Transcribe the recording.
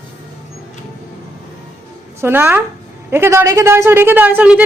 সোনা, রেখে দাও, রেখে দাও, এসব রেখে দাও, এসব নিতে।